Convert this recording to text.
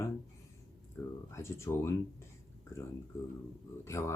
그 아주 좋은 그런 그 대화.